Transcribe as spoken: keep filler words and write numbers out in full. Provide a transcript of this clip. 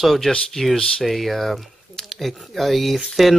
just use a, uh, a, a thin